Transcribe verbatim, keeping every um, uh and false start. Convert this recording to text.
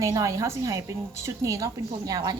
หน่อยๆเขาสิให้เป็นชุดนี้เนาะเป็นพวกหญ้าหวาน